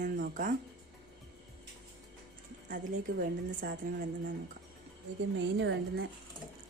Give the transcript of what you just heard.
നോക്കാം. അതിലേക്ക് വേണ്ടുന്ന സാധനങ്ങൾ എന്തെന്ന് നോക്കാം. അതിലേക്ക് മെയിൻ വേണ്ടുന്ന